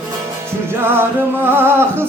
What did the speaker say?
Şu canıma.